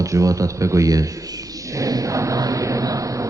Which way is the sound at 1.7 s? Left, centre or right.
Right.